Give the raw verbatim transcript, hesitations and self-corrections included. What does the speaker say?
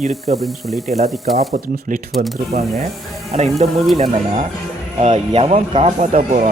இருக்குது அப்படின்னு சொல்லிட்டு எல்லாத்தையும் காப்பாற்றணும்னு சொல்லிட்டு வந்திருப்பாங்க. ஆனால் இந்த மூவியில் என்னென்னா, எவன் காப்பாற்ற போகிறான்.